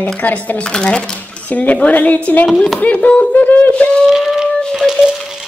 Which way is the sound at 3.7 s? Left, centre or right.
Left.